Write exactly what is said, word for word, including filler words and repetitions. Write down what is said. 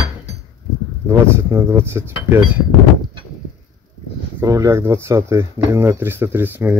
двадцать на двадцать пять. Кругляк двадцатый, длиной триста тридцать миллиметров.